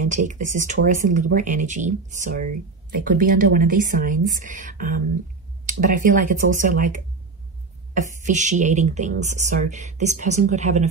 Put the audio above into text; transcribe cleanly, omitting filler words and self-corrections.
This is Taurus and Libra energy, so they could be under one of these signs. But I feel like it's also like officiating things. So this person could have an